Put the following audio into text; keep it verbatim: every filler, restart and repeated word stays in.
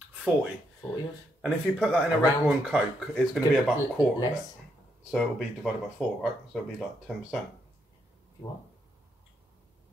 forty. forty odd. And if you put that in a Red Bull and Coke, it's going to be about a quarter less. of it. So it'll be divided by four, right? So it'll be like ten percent. If you want.